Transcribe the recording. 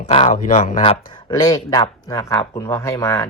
9 พี่น้องนะครับ เลขดับนะครับ คุณพ่อให้มา